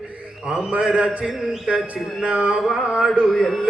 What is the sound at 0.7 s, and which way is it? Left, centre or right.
Mantra, right.